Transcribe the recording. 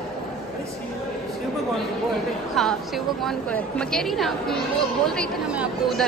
शिव भगवान को है। हाँ, शिव भगवान को है। मैं कह रही ना, वो बोल रही थी ना मैं आपको उधर।